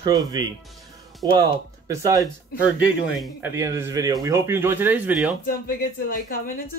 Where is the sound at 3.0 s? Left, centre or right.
Centre.